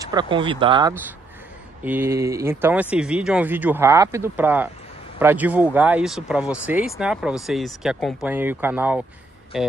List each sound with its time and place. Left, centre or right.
0.1 s speech: centre